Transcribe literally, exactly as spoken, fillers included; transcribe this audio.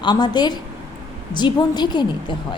আমাদের জীবন থেকে নিতে হয়।